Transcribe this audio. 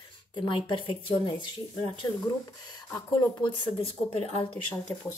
Te mai perfecționezi și în acel grup, acolo poți să descoperi alte și alte posibilități.